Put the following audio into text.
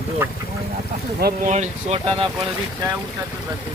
હા, પણ સોટાના પણ રિક્ષા ઉતારતો.